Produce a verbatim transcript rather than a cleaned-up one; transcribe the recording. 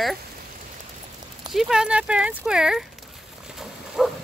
She found that fair and square.